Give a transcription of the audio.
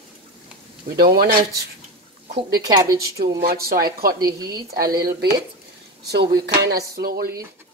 We don't want to cook the cabbage too much, so I cut the heat a little bit. So we kind of slowly.